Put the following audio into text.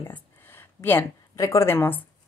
Bien, recordemos.